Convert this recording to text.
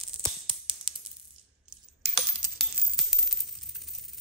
(no speech)